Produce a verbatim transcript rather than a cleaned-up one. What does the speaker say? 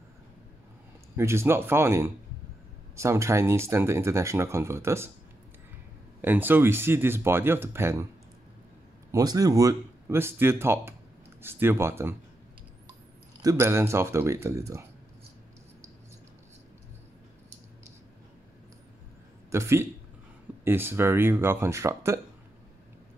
which is not found in some Chinese standard international converters. And so we see this body of the pen, mostly wood with steel top, steel bottom, to balance off the weight a little. The feet is very well constructed.